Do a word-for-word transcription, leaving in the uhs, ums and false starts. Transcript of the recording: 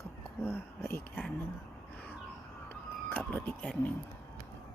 ครอบครัวแล้วอีกอันหนึ่ง ขับรถอีกอันหนึ่ง